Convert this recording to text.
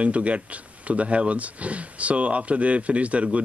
To get to the heavens. So after they finish their good